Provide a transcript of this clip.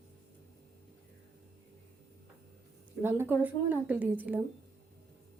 রান্না করার সময় নারকেল দিয়েছিলাম।